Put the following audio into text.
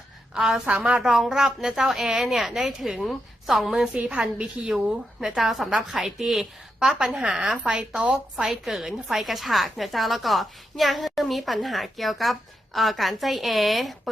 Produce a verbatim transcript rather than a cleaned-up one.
เอ่อสามารถรองรับนะเจ้าแอร์เนี่ยได้ถึง สองหมื่นสี่พัน บี ที ยู นะเจ้าสำหรับไขตีป้าปัญหาไฟตก ไฟเกิน ไฟกระฉากนะเจ้าแล้วก็อย่าให้มีปัญหาเกี่ยวกับเอ่อการใจแอร์